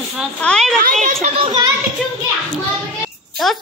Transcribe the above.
हाय बच्चे।